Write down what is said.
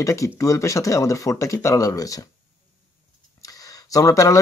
এটা কি 12-এর সাথে আমাদের 4টা কি প্যারালাল রয়েছে। সো আমরা প্যারালাল।